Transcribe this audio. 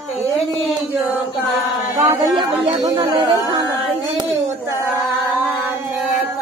कहाँ गई है भैया को ना ले गई, कहाँ गई?